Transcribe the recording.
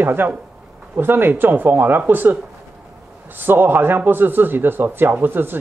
好像我说你中风啊，那不是手好像不是自己的手，脚不是自己。